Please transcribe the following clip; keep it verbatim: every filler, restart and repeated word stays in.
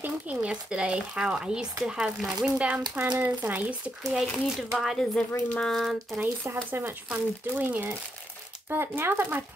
Thinking yesterday how I used to have my ringbound planners and I used to create new dividers every month and I used to have so much fun doing it. But now that my